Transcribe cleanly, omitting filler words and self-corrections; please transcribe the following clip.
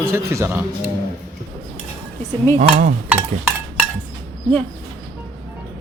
세트잖아. It's meat. 아, 오케이, 오케이. Yeah.